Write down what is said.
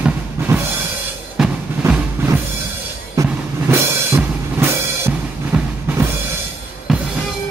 (no speech)